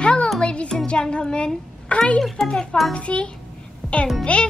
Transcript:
Hello, ladies and gentlemen. I am Fateh Foxy, and this